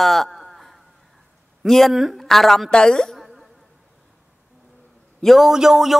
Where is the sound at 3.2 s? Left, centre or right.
Centre.